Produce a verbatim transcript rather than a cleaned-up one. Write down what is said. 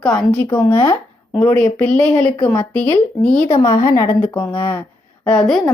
அஞ்சிக்கோங்க, உங்களுடைய பிள்ளைகளுக்கு மத்தியில் நீதமாக நடந்துக்கோங்க. அதாவது.